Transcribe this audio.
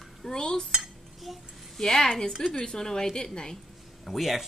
Rules? Yeah. Yeah, and his boo-boos went away, didn't they? And we actually